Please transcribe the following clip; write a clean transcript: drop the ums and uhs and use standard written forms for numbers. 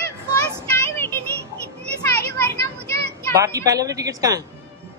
First time इतनी सारी, वरना मुझे बाकी पहले वाली टिकट्स कहाँ हैं?